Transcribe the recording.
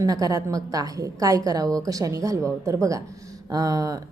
नकारात्मकता आहे, काय करावं, कशाने घालवावं? तर बघा.